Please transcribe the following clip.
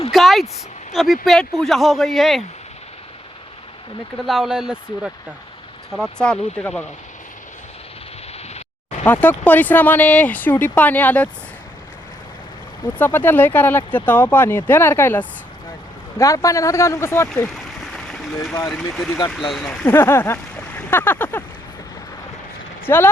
Guys, अभी पेट पूजा हो गई है. आणि इकडे लावलाय लस्सीवर रट्टा. चला, चालू होते का बघा. अथक परिश्रमाने शेवटी पाणी आलंच. उचापत्या लय करायला लागते तेव्हा पाणी येते. येणार कैलास, गार पाण्यात हात घालून कसं वाटतंय? लय भारी, मी कधी गाठलाच नाही. चला.